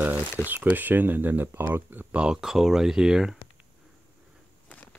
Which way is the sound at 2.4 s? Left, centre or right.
Centre.